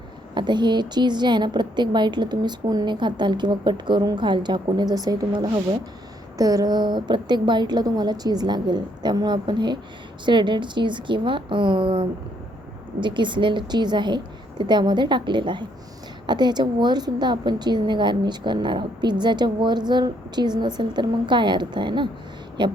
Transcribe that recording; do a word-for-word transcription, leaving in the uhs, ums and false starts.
आता हे चीज जे आहे ना, प्रत्येक बाईटला तुम्ही स्पूनने खाताल किंवा कट करून खाल चाकूने, जसंही तुम्हाला हवं आहे, तर प्रत्येक बाईटला तुम्हाला चीज लागेल. त्यामुळं आपण हे श्रेडेड चीज किंवा जे किसलेलं चीज आहे ते त्यामध्ये टाकलेलं आहे. आता ह्याच्या वरसुद्धा आपण चीजने गार्निश करणार आहोत. पिझ्झाच्या वर जर चीज नसेल तर मग काय अर्थ आहे ना या.